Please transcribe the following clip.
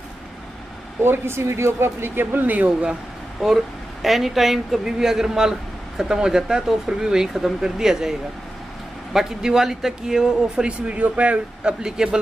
और किसी वीडियो पर अप्लीकेबल नहीं होगा। और एनी टाइम कभी भी अगर माल ख़त्म हो जाता है तो ऑफर भी वहीं ख़त्म कर दिया जाएगा। बाकी दिवाली तक ये ऑफर इस वीडियो पे अप्लीकेबल।